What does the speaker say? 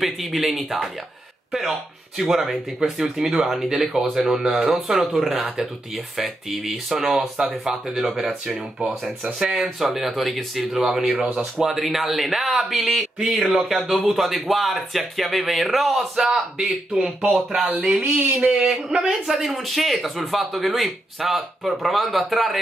Appetibile in Italia. Però sicuramente in questi ultimi 2 anni delle cose non sono tornate a tutti gli effettivi. Sono state fatte delle operazioni un po' senza senso, allenatori che si ritrovavano in rosa squadre inallenabili, Pirlo che ha dovuto adeguarsi a chi aveva in rosa, detto un po' tra le linee, una mezza denuncetta sul fatto che lui stava provando a trarre